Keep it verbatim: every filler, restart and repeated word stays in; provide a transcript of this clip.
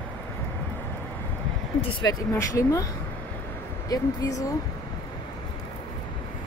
Und es wird immer schlimmer. Irgendwie so.